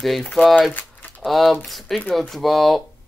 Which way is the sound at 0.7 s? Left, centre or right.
Left.